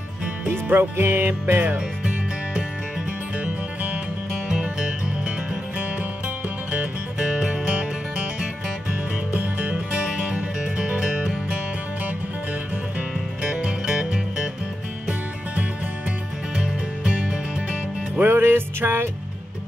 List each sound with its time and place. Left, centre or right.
0.5 s music: right
0.9 s music: right
1.4 s music: right
4.5 s music: centre
7.2 s music: centre
9.3 s music: right
9.9 s music: centre
13.4 s music: centre
16.5 s music: centre
18.2 s music: right